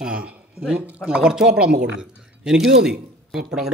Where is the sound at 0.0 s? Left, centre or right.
Centre.